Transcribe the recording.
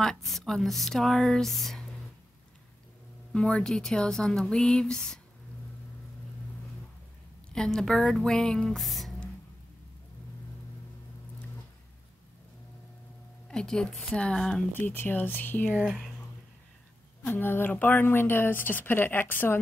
Dots on the stars, more details on the leaves and the bird wings. I did some details here on the little barn windows, just put an X on.